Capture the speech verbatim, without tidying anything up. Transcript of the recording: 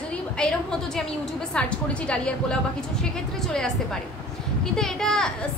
যদি এরকম হতো যে আমি ইউটিউবে সার্চ করেছি ডালিয়ার পোলাও বা কিছু, সেক্ষেত্রে চলে আসতে পারে, কিন্তু এটা।